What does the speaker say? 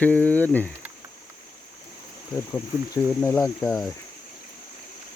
ชื้นนี่ เพิ่มความชุ่มชื้นในร่างกาย